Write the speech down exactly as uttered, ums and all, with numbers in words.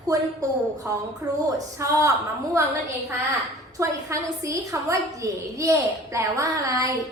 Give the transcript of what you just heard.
คุณปู่ของครูชอบมะม่วงนั่นเองค่ะ ทวนอีกครั้งหนึ่งซิคำว่า 爷爷 แปลว่าอะไร